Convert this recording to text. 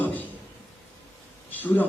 Shura.